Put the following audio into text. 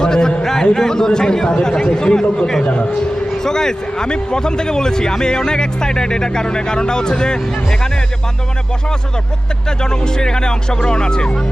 আয়োজন করেছেন তাদের কাছে কৃতজ্ঞতা জানাচ্ছি। সো গাইজ, আমি প্রথম থেকে বলেছি আমি অনেক এক্সাইটেড এটার কারণে। কারণটা হচ্ছে যে এখানে যে বান্দরবানে বসবাসরত প্রত্যেকটা জনগোষ্ঠীর এখানে অংশগ্রহণ আছে।